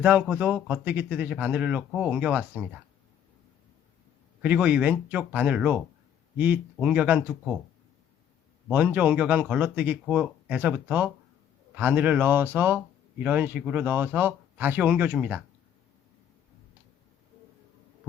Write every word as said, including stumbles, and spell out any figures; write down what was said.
그 다음 코도 겉뜨기 뜨듯이 바늘을 넣고 옮겨왔습니다. 그리고 이 왼쪽 바늘로 이 옮겨간 두 코, 먼저 옮겨간 걸러뜨기 코에서부터 바늘을 넣어서 이런 식으로 넣어서 다시 옮겨줍니다.